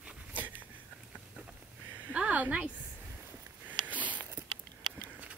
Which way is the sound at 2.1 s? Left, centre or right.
Right.